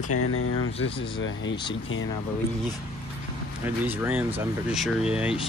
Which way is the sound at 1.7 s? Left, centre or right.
Left.